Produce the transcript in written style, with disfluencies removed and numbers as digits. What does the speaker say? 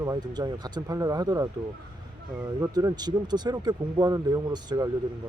많이 등장해요. 같은 판례라 하더라도 이것들은 지금부터 새롭게 공부하는 내용으로서 제가 알려드린.